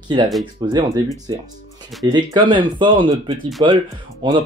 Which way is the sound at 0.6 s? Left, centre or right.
Centre.